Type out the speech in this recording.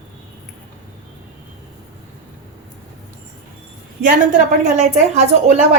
यानंतर आपण घालायचा आहे हा जो ओला